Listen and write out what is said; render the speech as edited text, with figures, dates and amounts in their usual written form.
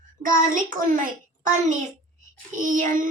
Garlic ఉన్నాయి, పన్నీర్ ఇవన్నీ.